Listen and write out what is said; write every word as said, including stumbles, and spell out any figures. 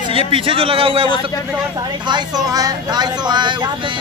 ये पीछे जो लगा हुआ है वो सब कितने का? ढाई सौ है, ढाई सौ है उसमें।